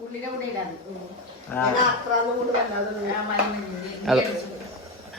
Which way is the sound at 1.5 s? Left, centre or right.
Centre.